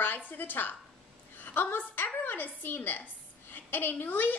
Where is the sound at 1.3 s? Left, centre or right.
Left.